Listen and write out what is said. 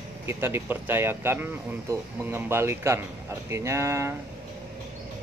Kita dipercayakan untuk mengembalikan, artinya.